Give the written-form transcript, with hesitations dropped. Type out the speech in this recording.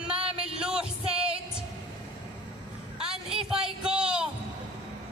Hammam al-Luh said, and if I go